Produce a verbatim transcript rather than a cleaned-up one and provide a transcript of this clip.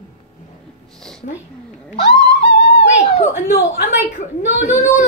Am I? Oh! Wait, no, I might. No, no, no,